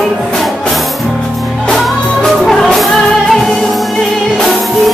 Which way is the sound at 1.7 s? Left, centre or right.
Centre.